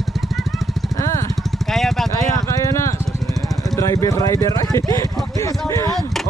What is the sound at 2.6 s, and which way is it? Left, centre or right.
Vehicle, left.